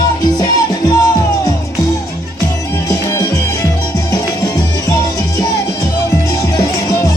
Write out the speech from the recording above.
Niesiemy broń!